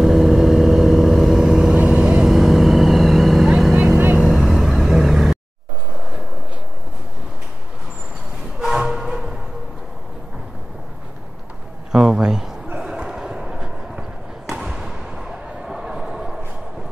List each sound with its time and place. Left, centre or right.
0.0 s vehicle: centre; by 2.2 s right
2.2 s vehicle: centre
4.2 s vehicle: centre
8.5 s train horn: centre
11.9 s a sound: centre
14.5 s basketball bounce: centre